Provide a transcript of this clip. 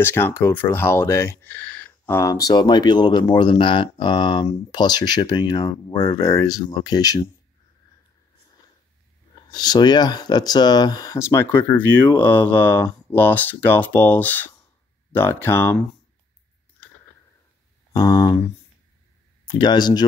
Discount code for the holiday. So it might be a little bit more than that, plus your shipping, you know, where it varies in location. So yeah, that's my quick review of lostgolfballs.com. You guys enjoy.